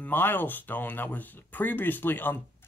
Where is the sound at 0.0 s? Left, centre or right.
Left.